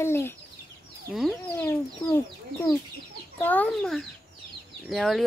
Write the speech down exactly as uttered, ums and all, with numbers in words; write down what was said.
¿Mm? Toma. Le ha dolido.